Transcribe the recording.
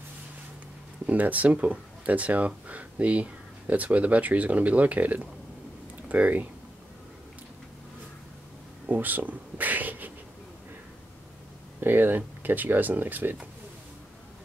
And that's simple. That's where the batteries are going to be located. Very awesome. Okay then, catch you guys in the next vid.